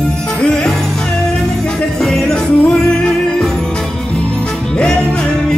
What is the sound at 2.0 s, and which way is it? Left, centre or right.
Music, centre.